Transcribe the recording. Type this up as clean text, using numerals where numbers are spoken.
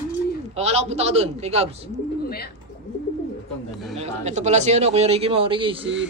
O, akala ko punta ka dun, kay Gabs. Mamaya. Ito, ang ganda ng Ito pala si ano, Kuya Ricky mo. Ricky, si